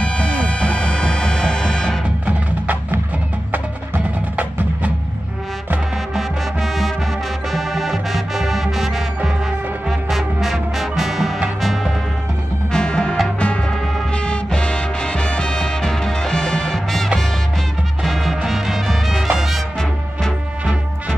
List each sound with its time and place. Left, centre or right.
0.0 s music: centre
2.0 s wood block: right
3.5 s music: right
6.1 s music: centre
12.7 s music: centre